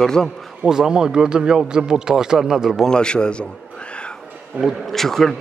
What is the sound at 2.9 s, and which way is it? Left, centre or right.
Speech, centre.